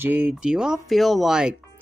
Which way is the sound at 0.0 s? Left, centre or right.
Centre.